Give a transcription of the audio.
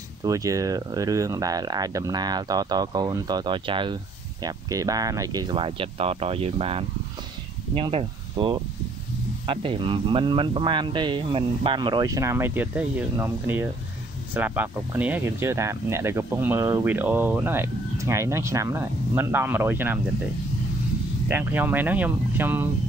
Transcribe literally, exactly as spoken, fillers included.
ធ្វើជារឿងដែលអាចតំណាលតតកូនតតចៅប្រាប់គេបានហើយគេសប្បាយចិត្តតតយើងបានអញ្ចឹងទៅព្រោះអត់ទេមិនមិនប្រហែលទេមិនបានមួយរយឆ្នាំអីទៀតទេយើងនាំគ្នាស្លាប់អស់គ្រប់គ្នា។ខ្ញុំជឿថាអ្នកដែលកំពុងមើលវីដេអូហ្នឹងថ្ងៃហ្នឹងឆ្នាំហ្នឹងមិនដល់មួយរយឆ្នាំទៀតទេ។ទាំងខ្ញុំអីហ្នឹងខ្ញុំខ្ញុំ។